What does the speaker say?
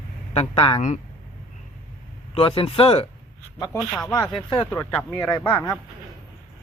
ต่างๆ ตัวเซ็นเซอร์ บางคนถามว่าเซ็นเซอร์ตรวจจับมีอะไรบ้างครับ